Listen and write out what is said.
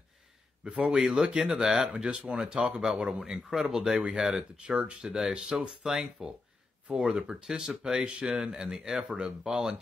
Before we look into that, we just want to talk about what an incredible day we had at the church today. So thankful for the participation and the effort of volunteers.